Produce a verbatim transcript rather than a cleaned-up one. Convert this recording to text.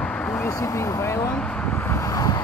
Movie City in Thailand.